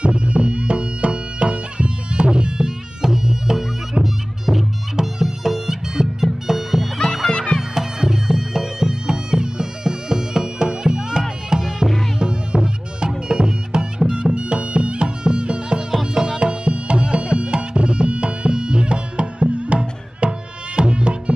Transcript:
(no speech)